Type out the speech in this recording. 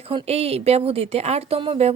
এখন এই ব্যবধিতে আরতম।